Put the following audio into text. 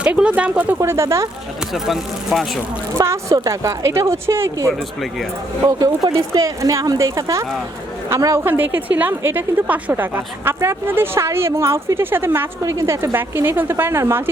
এগুলোর দাম কত করে দাদা? 500। 500 টাকা। এটা হচ্ছে কি? ऊपर डिस्प्ले किया। ওকে, উপর ডিসপ্লে মানে হাম দেখা থা। আমরা ওখানে দেখেছিলাম, এটা কিন্তু 500 টাকা। আপনারা আপনাদের শাড়ি এবং আউটফিটের সাথে ম্যাচ করে কিন্তু একটা ব্যাগ কিনে ফেলতে পারেন। আর মাল্টি।